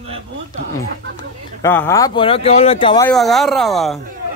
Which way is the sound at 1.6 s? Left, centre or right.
Centre.